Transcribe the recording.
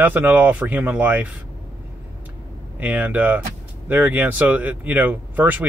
Nothing at all for human life. And there again, so, you know, first we